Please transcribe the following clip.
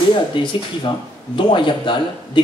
À des écrivains, dont Heyerdahl, des